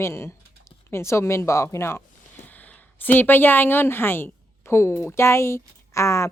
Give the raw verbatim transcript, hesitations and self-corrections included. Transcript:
ม่น เม่นส้มเม่นบอกพี่น้อง สีไปยายเงินให้ผู้ใจ อ่า